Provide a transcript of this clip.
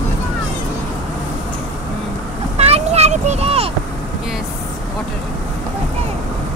पानी आ रही फिर। Yes, water.